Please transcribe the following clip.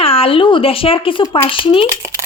আলু দেশে আর কিছু পাসনি?